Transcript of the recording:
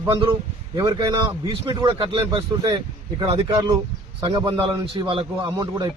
ఇబ్బందులు, ఎవరికైనా బీస్మీట్ కూడా కట్టలేని పరిస్థితి ఉంటే ఇక్కడ అధికారులు సంఘ బంధాల నుంచి వాళ్ళకు అమౌంట్ కూడా.